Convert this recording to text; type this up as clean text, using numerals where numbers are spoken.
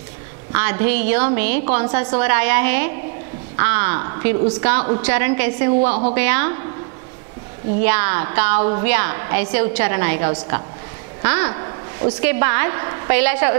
आधे य में कौन सा स्वर आया है? आ। फिर उसका उच्चारण कैसे हुआ, हो गया? या, काव्या, ऐसे उच्चारण आएगा उसका। हाँ, उसके बाद पहला